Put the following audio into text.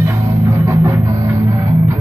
(no speech)